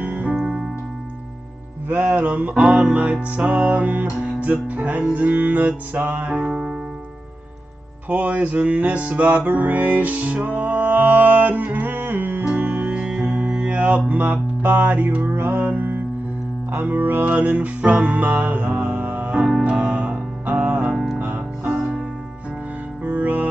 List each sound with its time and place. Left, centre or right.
0.0 s music: right
0.4 s music: centre
1.9 s music: right
6.4 s music: centre
8.1 s music: right
19.7 s music: centre
20.9 s music: centre
21.2 s music: right
23.0 s music: right